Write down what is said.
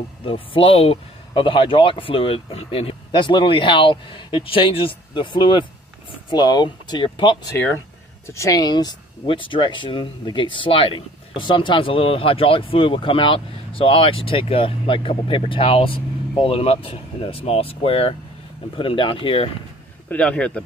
The flow of the hydraulic fluid in here. That's literally how it changes the fluid flow to your pumps here to change which direction the gate's sliding. So sometimes a little hydraulic fluid will come out. So I'll actually take a couple paper towels, fold them up in a small square, and put them down here. Put it down here at the